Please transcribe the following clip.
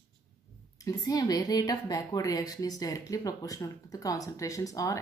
In the same way, rate of backward reaction is directly proportional to the concentrations or